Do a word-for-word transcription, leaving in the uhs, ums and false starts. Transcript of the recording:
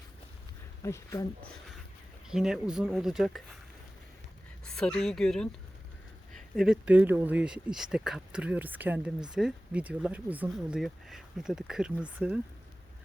Ay ben yine uzun olacak. Sarıyı görün. Evet, böyle oluyor işte, kaptırıyoruz kendimizi. Videolar uzun oluyor. Burada da kırmızı.